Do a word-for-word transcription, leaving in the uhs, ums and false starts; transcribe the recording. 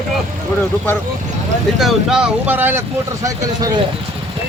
थोडं दुपार तिथं जा, उभा राहिल्यात मोटरसायकल सगळ्या.